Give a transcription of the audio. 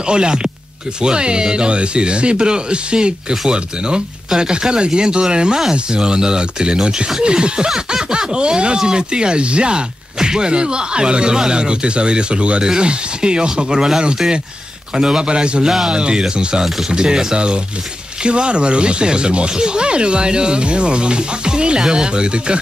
Hola. Qué fuerte lo que acaba de decir, ¿eh? Sí, pero sí. Qué fuerte, ¿no? Para cascarla al $500 más. Me van a mandar a Telenoche. Telenoche investiga ya. Bueno, Qué bárbaro. Guarda, Corbalán, que usted sabe ir a esos lugares. Pero sí, ojo, Corbalán, usted cuando va para esos lados. No, mentira, es un santo, es un tipo casado. Qué bárbaro, ¿viste? Con unos hijos hermosos. Qué bárbaro. Mirá vos, para que te casques.